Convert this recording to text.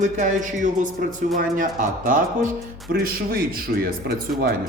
Викликаючи його спрацювання, а також пришвидшує спрацювання.